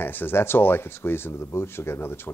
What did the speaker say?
I says, that's all I could squeeze into the boots. You'll get another 20.